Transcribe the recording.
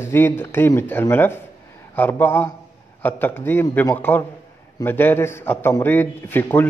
تسديد قيمة الملف. 4، التقديم بمقر مدارس التمريض في كل.